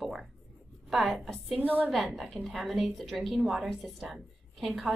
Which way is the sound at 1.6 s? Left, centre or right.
Right.